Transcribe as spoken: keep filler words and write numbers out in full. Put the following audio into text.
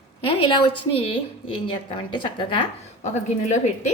ఇలా వచ్చినాయి ఏం చేస్తామంటే చక్కగా ఒక గిన్నెలో పెట్టి.